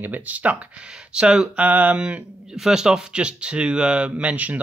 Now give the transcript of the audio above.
A bit stuck. So first off, just to mention